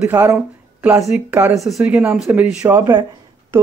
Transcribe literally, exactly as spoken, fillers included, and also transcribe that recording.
दिखा रहा हूँ। Classic car accessory के नाम से मेरी शॉप है। तो।